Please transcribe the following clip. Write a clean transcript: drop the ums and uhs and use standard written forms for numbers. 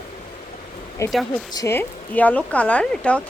এটা হচ্ছে yellow colour, এটাও।